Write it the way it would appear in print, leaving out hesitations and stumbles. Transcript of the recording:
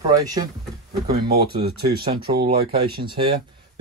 Operation. We're coming more to the two central locations here.